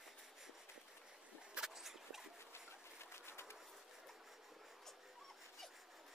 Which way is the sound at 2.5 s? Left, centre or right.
Left.